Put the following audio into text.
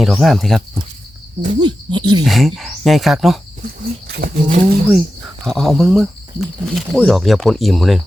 นี่ดอกงามสิครับ อุ้ย ใหญ่อีหลี ใหญ่คักเนาะ โอ้ย เอาเบิ่งเบิ่ง โอ้ย ดอกเดียวปนอิ่มหมดเลย